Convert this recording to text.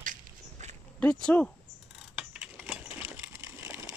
Diretso.